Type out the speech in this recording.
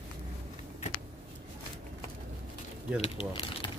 ये देखो आप।